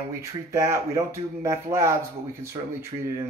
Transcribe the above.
We treat that. We don't do meth labs, but we can certainly treat it in